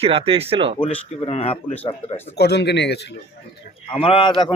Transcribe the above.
কি রাতে এসেছিল? পুলিশ কি করে? হ্যাঁ, পুলিশ রাত্রে আসছে। কজনকে নিয়ে গেছিল? আমরা যখন।